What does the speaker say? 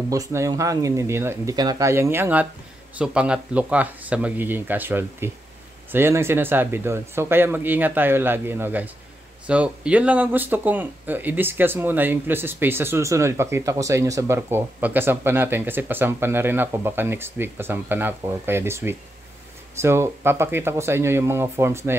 Ubos na yung hangin, hindi ka na kayang iangat, so pangatlo ka sa magiging casualty. So yan ang sinasabi doon. So kaya mag-ingat tayo lagi, no guys. So yun lang ang gusto kong i-discuss muna, yung enclosed space. Sa susunod, ipakita ko sa inyo sa barko pagkasampa natin, kasi pasampa na rin ako, baka next week pasampa na ako, kaya this week. So papakita ko sa inyo yung mga forms na